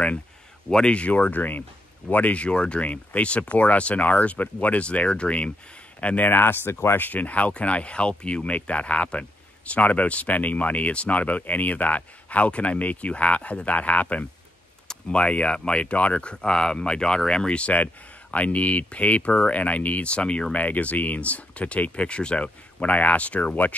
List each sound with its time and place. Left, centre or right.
0.7 s speech: left
6.2 s speech: left
7.0 s speech: left
20.5 s speech: left